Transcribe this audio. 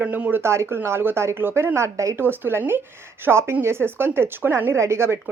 2, 3 తారీఖులు 4 తారీఖు లోపే నా డైట్ వస్తువులన్నీ షాపింగ్ చేసేసుకొని తెచ్చుకొని అన్నీ రెడీగా పెట్టుకుంటాను.